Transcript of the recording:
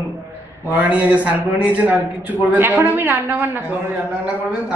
মহারানী আগে স্নান করে নিয়েছেন, আর কিচ্ছু করবেন না। এখন আমি রান্না বান্না করবো। রান্না বান্না করবেন।